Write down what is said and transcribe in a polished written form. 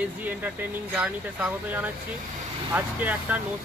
SG entertaining জার্নিতে স্বাগত জানাচ্ছি। আজকে একটা নতুন